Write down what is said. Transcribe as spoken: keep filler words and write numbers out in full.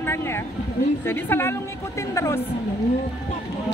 Ya. Jadi selalu ngikutin terus.